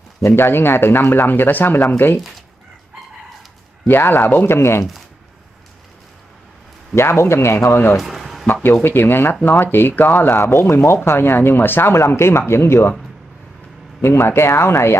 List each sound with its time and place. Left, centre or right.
0.4 s speech: left
3.8 s speech: left
4.5 s speech: left
7.0 s speech: left
8.0 s a sound: centre
8.8 s speech: left
12.1 s speech: left
14.0 s speech: left